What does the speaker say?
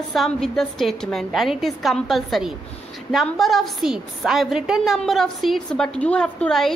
Sum with the statement, and it is compulsory. Number of seats, I have written number of seats, but you have to write.